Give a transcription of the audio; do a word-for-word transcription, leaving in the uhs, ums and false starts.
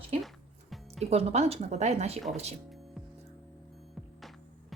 І в кожну баночку накладаю наші овочі.